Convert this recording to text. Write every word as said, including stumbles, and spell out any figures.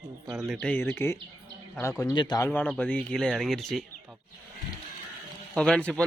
பறந்துக்கிட்டே இருக்குது. ஆனால் கொஞ்சம் தாழ்வான பகுதிக்கு கீழே இறங்கிருச்சு. ஃப்ரெண்ட்ஸ், இப்போ.